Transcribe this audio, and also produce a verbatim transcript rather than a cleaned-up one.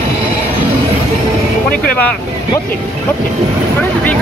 ここに来ればどっちどっち。とりあえずピンク。